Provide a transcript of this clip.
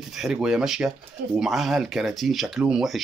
تتحرج وهي ماشية ومعاها الكراتين شكلهم وحش.